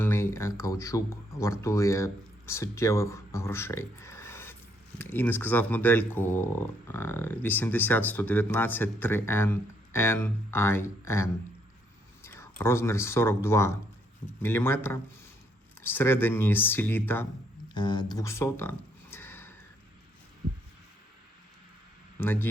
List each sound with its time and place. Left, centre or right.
0.0 s speech: centre
19.1 s a sound: centre
22.2 s speech: centre